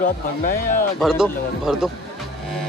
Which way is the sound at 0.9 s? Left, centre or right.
Centre.